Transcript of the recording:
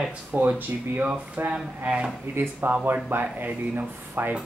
X4 GB of RAM, and it is powered by Adreno 5.